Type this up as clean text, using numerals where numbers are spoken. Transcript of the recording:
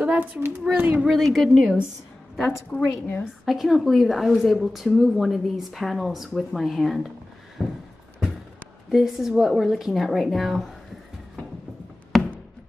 So that's really, really good news. That's great news. I cannot believe that I was able to move one of these panels with my hand. This is what we're looking at right now.